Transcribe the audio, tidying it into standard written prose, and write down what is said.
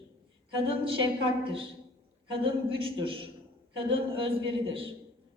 Kadın şefkattir. Kadın güçtür. Kadın özveridir.